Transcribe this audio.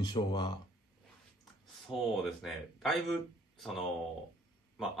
象は？そうですね。だいぶ、まあ、